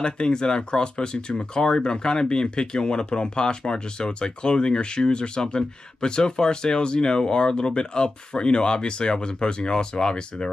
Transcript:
Of things that I'm cross-posting to Mercari, but I'm kind of being picky on what I put on Poshmark just so it's like clothing or shoes or something. But so far sales, you know, are a little bit up for, you know, obviously I wasn't posting it all, so obviously they're